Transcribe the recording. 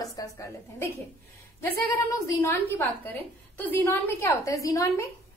Discuss कर लेते हैं। देखिए जैसे अगर हम लोग जीनॉन की बात करें तो जीनॉन में क्या होता है, जीनॉन में